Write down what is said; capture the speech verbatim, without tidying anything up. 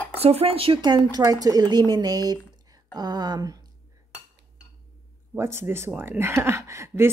So friends, you can try to eliminate, um, what's this one? This